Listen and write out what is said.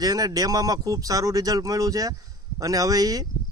જેને ડેમામાં ખૂબ સારું રિઝલ્ટ મળ્યું છે અને હવે એ